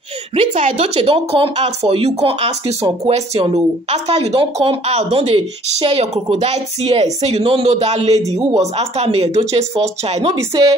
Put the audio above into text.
Rita Edochie don come out for you, come ask you some question o. After you don come out, don dey share your crocodile tears, say you no know that lady who was after May Edochie's first child. No be say.